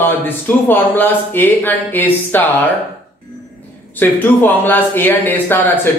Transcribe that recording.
These two formulas A and A star. So if two formulas A and A star are said